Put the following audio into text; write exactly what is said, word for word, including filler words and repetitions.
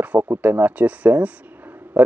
Făcute în acest sens.